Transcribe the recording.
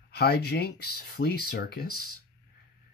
Hijinks Flea Circus.